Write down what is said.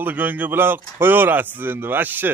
Go'ngi bilan qo'yaverasiz endi, вообще.